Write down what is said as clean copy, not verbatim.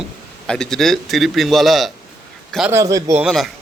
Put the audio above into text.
அடிச்சுட்டு திருப்பி இங்கால கார்னர் சைட் போவோம். வேணா.